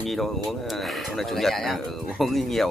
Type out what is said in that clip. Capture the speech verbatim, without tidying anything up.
Nhi thôi uống, hôm nay chủ nhật uống nhiều.